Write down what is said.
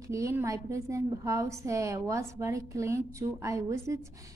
Clean. My present house was very clean too. I visit.